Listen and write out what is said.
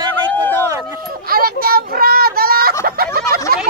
Nanay ko doon. Anak ni abroad! Ala!